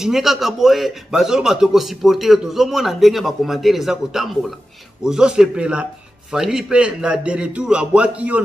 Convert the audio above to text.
Kaka boye bazoloba tokosupporter yo, tozomona ndenge bacommentaire eza kotambola, ozosepela. Fally mpe na de retour abwaki yo.